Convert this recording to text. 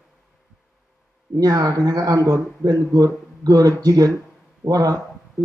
Ñaar ña nga àndoon, benn góor, góor ak jigéen war a.